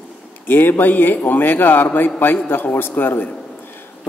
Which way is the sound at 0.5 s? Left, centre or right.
Left.